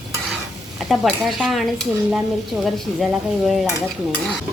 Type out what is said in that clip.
आता बटाटा आणि सिमला मिर्च वगैरे शिजायला काही वेळ लागत नाही ना.